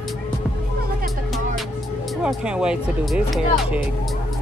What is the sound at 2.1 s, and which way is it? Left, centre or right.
Speech, centre.